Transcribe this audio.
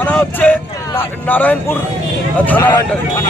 থানা হচ্ছে নারায়ণপুর থানার আন্ডারে।